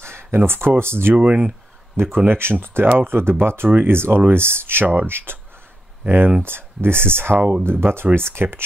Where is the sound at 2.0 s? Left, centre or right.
Right.